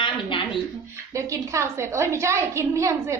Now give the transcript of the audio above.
เดี๋ยวกินข้าวเสร็จ เอ้ยไม่ใช่ กินเมี่ยงเสร็จ